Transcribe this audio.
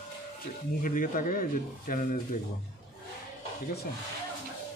মুখের দিকে তাকায় যে টেন্ডারনেস দেখবো, ঠিক আছে?